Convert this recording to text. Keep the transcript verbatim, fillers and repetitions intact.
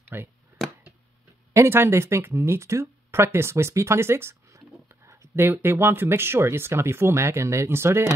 Right? Anytime they think need to practice with B twenty-six, they, they want to make sure it's gonna be full mag and they insert it.